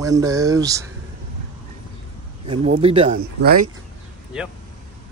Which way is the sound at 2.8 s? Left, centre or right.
Centre.